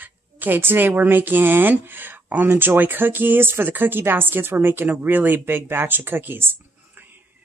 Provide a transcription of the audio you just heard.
Okay, today we're making Almond Joy cookies. For the cookie baskets, we're making a really big batch of cookies.